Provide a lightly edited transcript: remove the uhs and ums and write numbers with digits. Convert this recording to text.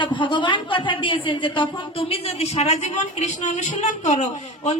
ভগবান কথা দিয়েছেন যে তখন তুমি যদি সারা জীবন কৃষ্ণ অনুশীলন করো,